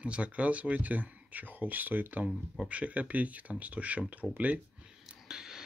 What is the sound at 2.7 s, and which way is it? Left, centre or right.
Speech, right.